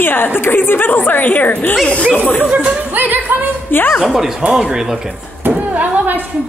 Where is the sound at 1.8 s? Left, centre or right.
Left.